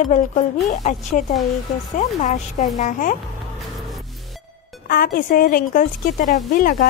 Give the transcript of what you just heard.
बिल्कुल भी अच्छे तरीके से मैश करना है। आप इसे रिंकल्स की तरफ भी लगा